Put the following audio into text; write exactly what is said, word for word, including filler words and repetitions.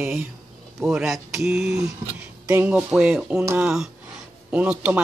Por aquí tengo pues una, unos tomates.